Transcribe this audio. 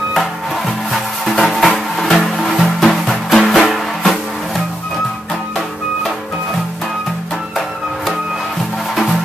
(no speech)